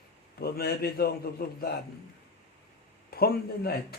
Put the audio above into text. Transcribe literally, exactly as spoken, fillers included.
พ่อแม่พี่น้องทุกๆท่าน ผมได้นาย